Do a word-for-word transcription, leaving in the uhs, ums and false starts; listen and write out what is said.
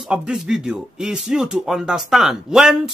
Of this video is you to understand when.